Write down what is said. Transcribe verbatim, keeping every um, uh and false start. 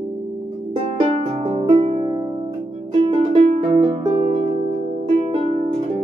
(no speech)